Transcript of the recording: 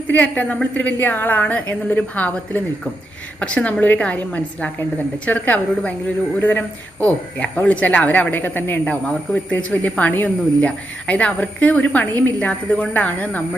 നമ്മൾ ഇത്തിരി വലിയ ആളാണ് എന്നുള്ളൊരു ഭാവത്തിൽ നിൽക്കും. പക്ഷെ നമ്മളൊരു കാര്യം മനസ്സിലാക്കേണ്ടതുണ്ട്. ചിലർക്ക് അവരോട് ഭയങ്കര ഒരുതരം, ഓ എപ്പോൾ വിളിച്ചാലും അവരവിടെയൊക്കെ തന്നെ ഉണ്ടാവും, അവർക്ക് പ്രത്യേകിച്ച് വലിയ പണിയൊന്നുമില്ല. അതായത് അവർക്ക് ഒരു പണിയും ഇല്ലാത്തത് കൊണ്ടാണ് നമ്മൾ.